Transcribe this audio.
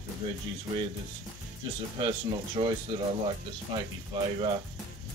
The veggies with. It's just a personal choice that I like the smoky flavour.